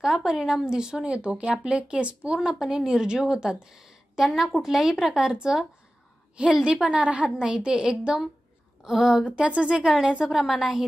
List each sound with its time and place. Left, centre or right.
0.0 s a woman's voice: centre
6.6 s a woman's voice: right
9.3 s a woman's voice: right
10.3 s a woman's voice: centre